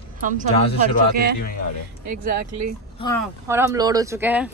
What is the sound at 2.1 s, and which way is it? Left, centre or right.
Speech, right.